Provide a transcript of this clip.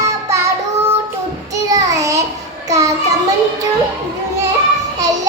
പാടു തുട്ടിലെ കാക്കമ്മ.